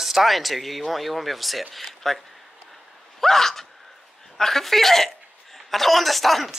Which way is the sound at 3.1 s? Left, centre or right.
Centre.